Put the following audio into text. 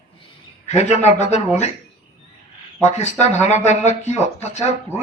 সেই জন্য আপনাদের বলি, পাকিস্তান হানাদাররা কি অত্যাচার করে।